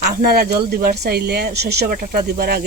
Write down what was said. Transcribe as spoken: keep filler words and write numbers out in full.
আপনারা জল দিবার চাইলে শস্য বাটাটা দিবার আগে।